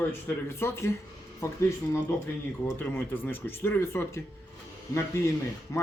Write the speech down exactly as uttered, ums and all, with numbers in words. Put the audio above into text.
чотири відсотки. Фактично на доп. Лінійку ви отримуєте знижку чотири відсотки. На піни.